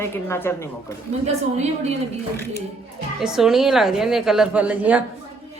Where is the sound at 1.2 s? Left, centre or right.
Right.